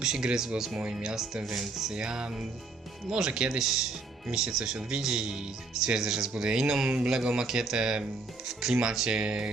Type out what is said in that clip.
By się gryzło z moim miastem, więc ja może kiedyś mi się coś odwidzi i stwierdzę, że zbuduję inną Lego makietę w klimacie.